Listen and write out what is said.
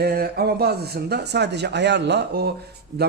Ama bazısında sadece ayarla o.